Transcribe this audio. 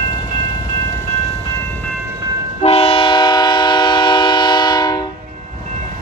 (no speech)